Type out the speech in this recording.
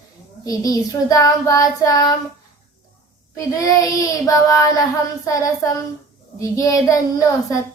ഇതി ശ്രുതാം വാചാം പിതുരൈ ഭവാനഹം സരസം ജിഗേദന്നോ.